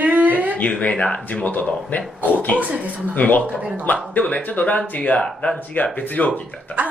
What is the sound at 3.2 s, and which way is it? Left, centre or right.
Speech, left.